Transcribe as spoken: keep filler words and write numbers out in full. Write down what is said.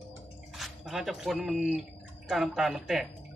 แล้วเราจะคนมันกากน้ำตาลมันแตก